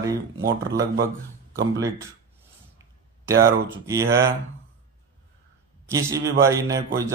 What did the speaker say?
Motor लगभग complete तैयार हो चुकी है। किसी भी भाई ने कोई।